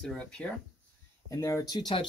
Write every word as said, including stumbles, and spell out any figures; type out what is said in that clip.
That are up here. And there are two types.